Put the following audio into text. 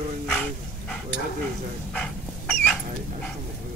What I do is I come up with.